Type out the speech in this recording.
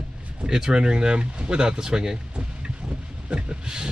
It's rendering them without the swinging.